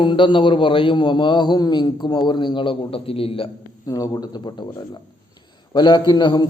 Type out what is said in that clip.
ഉണ്ടെന്നവർ പറയും. വമാഹും മിൻകും, അവർ നിങ്ങളെ കൂട്ടത്തിലില്ല, നിങ്ങളെ കൂട്ടത്തിൽപ്പെട്ടവരല്ല. വലാക്കിന്നഹും.